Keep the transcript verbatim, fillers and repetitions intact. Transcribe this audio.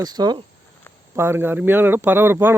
கஷ்டம். பாருங்கள், அருமையான இடம், பரபரப்பான.